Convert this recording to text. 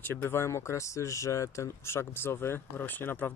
Bywają okresy, że ten uszak bzowy rośnie naprawdę